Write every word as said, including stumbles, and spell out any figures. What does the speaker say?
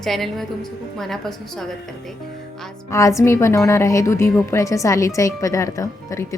चॅनलमध्ये तुमचं खूप मनापासून स्वागत करते. आज आज मी बनवणार आहे दुधी भोपळ्याच्या सालीचा एक पदार्थ. तर इथे.